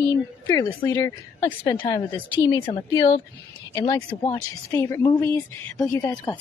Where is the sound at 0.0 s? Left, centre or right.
Centre.